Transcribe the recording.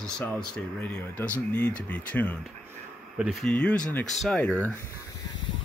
A solid state radio, it doesn't need to be tuned. But if you use an exciter,